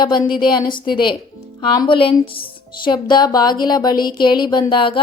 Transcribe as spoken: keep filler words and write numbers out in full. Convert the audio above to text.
ಬಂದಿದೆ ಅನಿಸ್ತಿದೆ. ಆಂಬುಲೆನ್ಸ್ ಶಬ್ದ ಬಾಗಿಲ ಬಳಿ ಕೇಳಿಬಂದಾಗ.